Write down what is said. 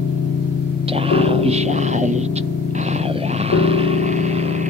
Thou shalt arrive.